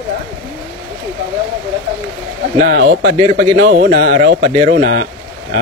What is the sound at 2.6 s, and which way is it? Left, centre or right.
Speech, right.